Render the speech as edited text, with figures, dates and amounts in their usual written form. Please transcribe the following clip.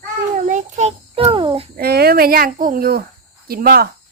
ไม่ใช่กุ้ง เออแม่ย่างกุ้งอยู่ กินบ่